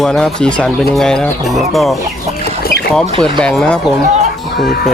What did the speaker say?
นะครับสีสันเป็นยังไงนะครับผมแล้วก็ พร้อมเปิดแบ่งนะครับผม เปิด